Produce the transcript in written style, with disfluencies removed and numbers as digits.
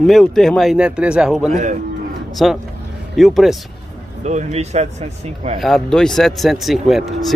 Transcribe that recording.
Meio termo aí, né? 13 arroba, né? É. E o preço? 2.750. A 2.750.